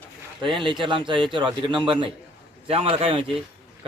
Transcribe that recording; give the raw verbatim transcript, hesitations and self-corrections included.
तर यांना विचारलं, आमचा याच्यावर hall ticket number नाही. ते आम्हाला काय माहिती.